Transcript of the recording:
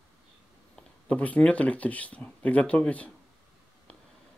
Допустим, нет электричества. Приготовить.